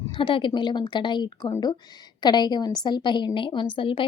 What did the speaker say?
ಅದಾಗಿದ್ಮೇಲೆ ಒಂದು ಕಡಾಯಿ ಇಟ್ಕೊಂಡು ಕಡಾಯಿಗೆ ಒಂದು ಸ್ವಲ್ಪ ಎಣ್ಣೆ, ಒಂದು ಸ್ವಲ್ಪ.